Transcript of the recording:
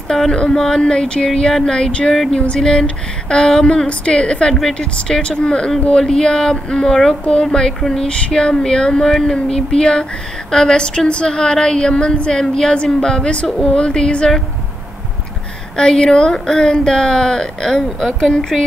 Oman, Nigeria, Niger, New Zealand, Federated States of Mongolia, Morocco, Micronesia, Myanmar, Namibia, Western Sahara, Yemen, Zambia, Zimbabwe. So all these are the countries.